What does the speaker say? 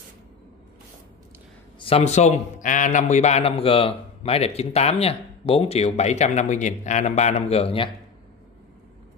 Samsung A53 5G, máy đẹp 98 nha, 4.750.000, A53 5G nha.